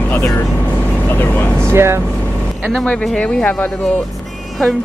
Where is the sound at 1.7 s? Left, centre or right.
Right.